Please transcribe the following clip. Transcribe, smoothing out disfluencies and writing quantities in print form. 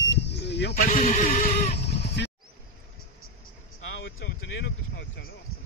ఏం పరిశీలించండి. వచ్చాం, నేను కృష్ణ వచ్చాను. వస్తాను.